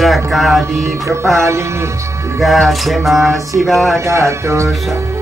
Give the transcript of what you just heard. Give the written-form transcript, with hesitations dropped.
Kali Kapalini Durga Kshama Shiva Dhato.